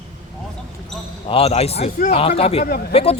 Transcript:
아, 나이스. 아, 까비. 백커트.